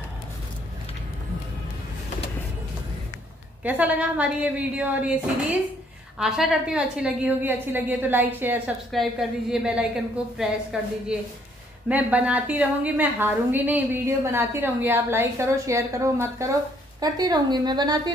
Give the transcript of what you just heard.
कैसा लगा हमारी ये वीडियो और ये सीरीज़? आशा करती हूँ अच्छी लगी होगी। अच्छी लगी है तो like share subscribe कर दीजिए, बेल आइकन को प्रेस कर दीजिए। मैं बनाती रहूँगी, मैं हारूंगी नहीं, वीडियो बनाती रहूँगी। आप लाइक करो, शेयर करो, मत करो, करती रहूँगी, मैं बनाती।